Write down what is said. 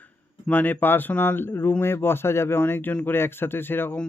মানে পার্সোনাল রুমে বসা যাবে অনেকজন করে একসাথে, সেরকম।